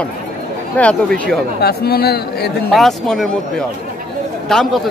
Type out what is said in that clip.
না, এত বেশি হবে না। 5 মনের এদিন। 5 মনের মধ্যে হবে। দাম কত?